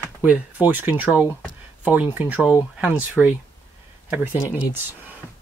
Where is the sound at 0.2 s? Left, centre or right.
Centre.